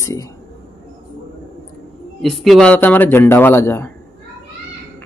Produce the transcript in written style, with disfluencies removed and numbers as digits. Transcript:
इसके बाद आता है हमारा झंडा वाला जा।